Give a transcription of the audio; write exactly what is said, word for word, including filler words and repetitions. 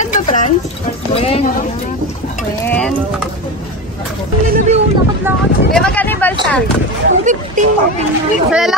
Ano ba, Franz? When? When? Kuya, magkano yung balsa? two fifty. Malalaki.